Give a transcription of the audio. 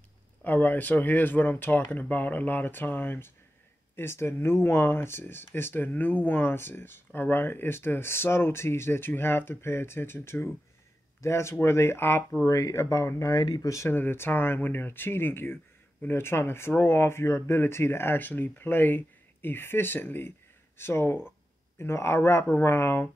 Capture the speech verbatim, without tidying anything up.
All right, so here's what I'm talking about a lot of times. It's the nuances. It's the nuances, all right? It's the subtleties that you have to pay attention to. That's where they operate about ninety percent of the time when they're cheating you, when they're trying to throw off your ability to actually play efficiently. So, you know, I wrap around.